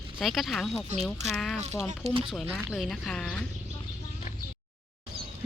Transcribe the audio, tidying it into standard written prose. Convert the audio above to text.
ไซส์กระถาง 6 นิ้วค่ะ ฟอร์มพุ่มสวยมากเลยนะคะ